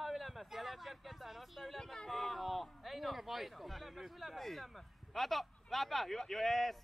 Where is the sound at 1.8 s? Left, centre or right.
Centre.